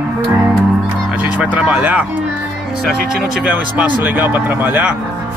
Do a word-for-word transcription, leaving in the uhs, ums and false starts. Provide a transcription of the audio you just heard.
A gente vai trabalhar. Se a gente não tiver um espaço legal para trabalhar,